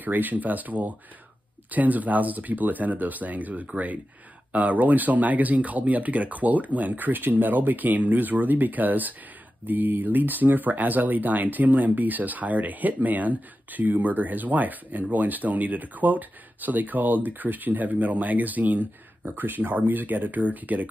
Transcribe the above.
Creation Festival. Tens of thousands of people attended those things. It was great. Rolling Stone magazine called me up to get a quote when Christian metal became newsworthy because the lead singer for As I Lay Dying, Tim Lambesis, hired a hitman to murder his wife. And Rolling Stone needed a quote, so they called the Christian Heavy Metal magazine or Christian hard music editor to get a